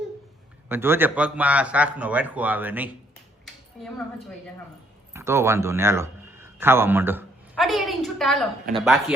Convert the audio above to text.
પણ જોજે, પગમાં આ શાકનો વાટકો આવે નહીં. એ હમણાં હચવાઈ જાય આમાં. તો વાંધો નહીં, હાલો ખાવા માંડો. અડી અડીને છૂટા, હાલો. અને બાકી.